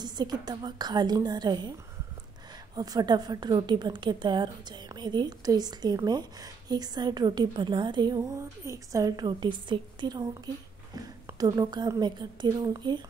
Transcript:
जिससे कि तवा खाली ना रहे और फटाफट रोटी बन के तैयार हो जाए मेरी। तो इसलिए मैं एक साइड रोटी बना रही हूँ और एक साइड रोटी सेकती रहूँगी, दोनों काम मैं करती रहूँगी।